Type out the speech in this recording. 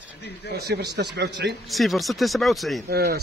0697. 0697.